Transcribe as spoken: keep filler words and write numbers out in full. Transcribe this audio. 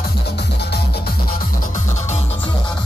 (no speech)